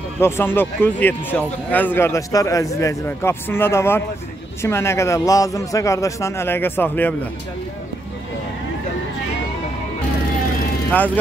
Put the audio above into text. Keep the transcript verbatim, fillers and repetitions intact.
doxsan doqquz yetmiş altı. Əziz qardaşlar, əziz izləyicilər, qapısında da var. Kimə nə qədər lazımsa qardaşla əlaqə saxlaya bilər. Əziz